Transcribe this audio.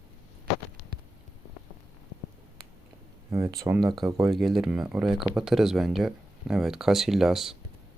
Evet, son dakika gol gelir mi? Oraya kapatırız bence. Evet, Casillas.